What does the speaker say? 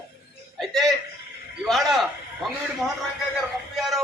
అయితే ఇవాళ వంగవీటి మోహన్ రంగా గారు 36వ.